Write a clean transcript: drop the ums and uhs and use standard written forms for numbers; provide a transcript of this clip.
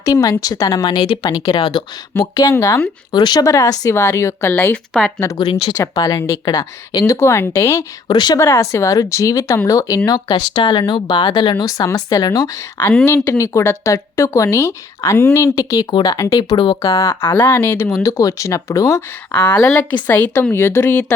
అతి మంచితనం అనేది పనికిరాదు. ముఖ్యంగా వృషభ రాశి వారి యొక్క లైఫ్ పార్ట్నర్ గురించి చెప్పాలండి ఇక్కడ. ఎందుకు అంటే వృషభ రాశి వారు జీవితంలో ఎన్నో కష్టాలను, బాధలను, సమస్యలను అన్నింటినీ కూడా తట్టుకొని అన్నింటికీ కూడా, అంటే ఇప్పుడు ఒక అల అనేది ముందుకు వచ్చినప్పుడు ఆ అలలకి సైతం ఎదురీత.